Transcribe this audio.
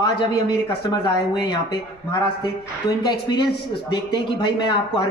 आज अभी मेरे कस्टमर्स आए हुए हैं यहाँ पे महाराष्ट्र से, तो इनका एक्सपीरियंस देखते हैं कि भाई मैं आपको हर